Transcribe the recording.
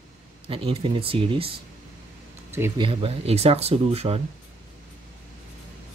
An infinite series. So if we have an exact solution,